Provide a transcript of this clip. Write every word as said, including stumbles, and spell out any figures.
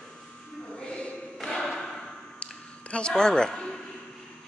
The hell's Barbara?